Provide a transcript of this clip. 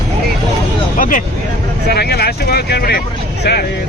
Okay. Sir, ಹಂಗೆ last ಕೇಳ್ಬಿಡಿ sir.